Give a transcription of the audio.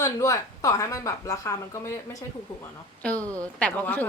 งินด้วย ต่อให้มันแบบราคามันก็ไม่ใช่ถูกๆอะเนาะ เออ แต่ว่าก็ถือ